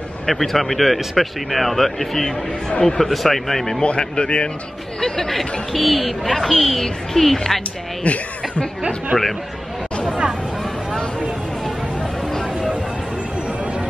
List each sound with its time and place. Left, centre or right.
0.3 s speech: centre
3.8 s speech: left
5.0 s speech: centre
8.0 s speech: left
9.1 s speech: right